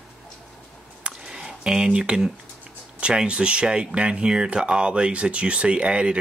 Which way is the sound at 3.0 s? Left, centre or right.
Right.